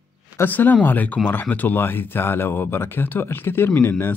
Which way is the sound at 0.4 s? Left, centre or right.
Left.